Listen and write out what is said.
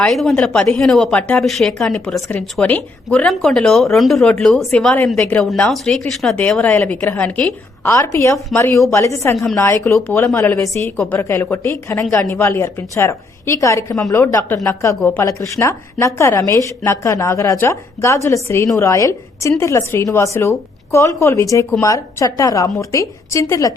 515వ పట్టాభిషేకాన్ని పురస్కరించుకొని గుర్రంకొండలో 2 రోడ్లు శివాలయం దగ్గర ఉన్న శ్రీకృష్ణ దేవరాయల విగ్రహానికి ఆర్పీఎఫ్ మరియు బలిజ సంఘం నాయకులు పూలమాలలు వేసి కొబ్బరికాయలు కొట్టి ఘనంగా నివాళి అర్పించారు. ఈ కార్యక్రమంలో డాక్టర్ నక్కా గోపాలకృష్ణ, నక్కా రమేష్, నక్కా నాగరాజ, గాజుల శ్రీను రాయల్, చింతిర్ల శ్రీనివాసులు, కోల్కోల్ విజయ్ కుమార్, చట్టా రామ్మూర్తి, చింతిర్ల.